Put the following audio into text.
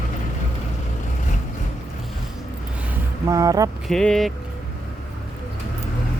มารับเค้ก